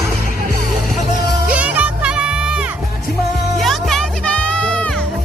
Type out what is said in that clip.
귀가 커라! 욕하지 마!